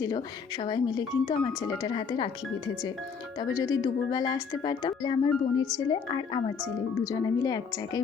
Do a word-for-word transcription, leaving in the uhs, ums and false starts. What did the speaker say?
ছিল, সবাই মিলে কিন্তু আমার ছেলেটার হাতে রাখি বেঁধেছে। তবে যদি দুপুরবেলা আসতে পারতাম, তাহলে আমার বোনের ছেলে আর আমার ছেলে দুজনে মিলে এক জায়গায়।